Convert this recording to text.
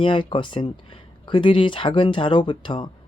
아니할 것은 그들이 작은 자로부터.